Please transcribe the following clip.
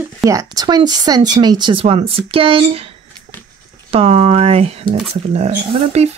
Yeah, 20 centimetres once again by, let's have a look, will it be?